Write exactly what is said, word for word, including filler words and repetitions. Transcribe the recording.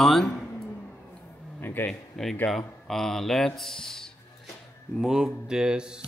On. Okay, there you go. Uh, let's move this.